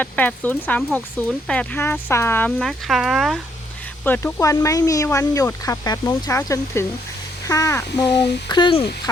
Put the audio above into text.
880360853 นะคะ เปิดทุกวันไม่มีวันหยุดค่ะ8โมงเช้าจนถึง5โมงครึ่งค่ะ